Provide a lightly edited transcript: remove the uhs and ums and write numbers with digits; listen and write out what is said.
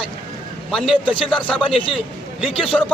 माननीय तहसीलदार साहेबांनी याची लेखी स्वरूपात.